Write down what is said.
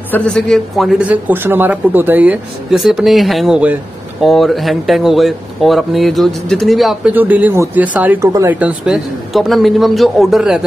Sir जैसे कि quantity से क्वेश्चन हमारा पुट होता है ये, जैसे अपने हैंग हो गए और हैंग टैंग हो गए और अपने ये जो जितनी भी आप पे जो डीलिंग होती है सारी टोटल आइटम्स पे, तो अपना मिनिमम जो ऑर्डर रहता है।